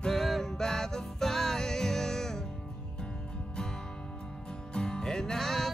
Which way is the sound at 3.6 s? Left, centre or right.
Centre.